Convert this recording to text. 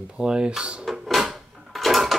In place.